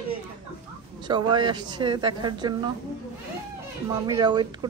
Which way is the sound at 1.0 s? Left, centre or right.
Centre.